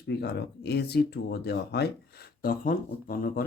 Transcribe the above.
বিকারক Ag2O দেওয়া হয় তখন উৎপন্ন করে।